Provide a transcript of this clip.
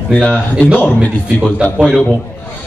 Nella enorme difficoltà. Poi dopo